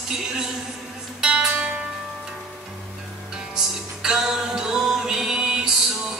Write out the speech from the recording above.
Secando mis ojos.